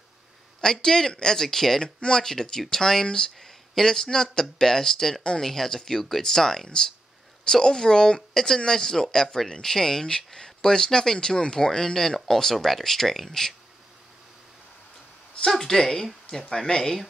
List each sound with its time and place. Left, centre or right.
0.6 s speech: centre
1.8 s speech: left
15.5 s speech: centre